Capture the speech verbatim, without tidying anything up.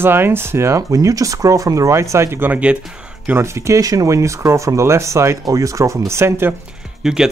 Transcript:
Designs, yeah. When you just scroll from the right side, you're gonna get your notification. When you scroll from the left side or you scroll from the center, you get